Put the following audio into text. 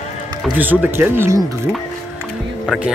O visu daqui é lindo, viu? Pra quem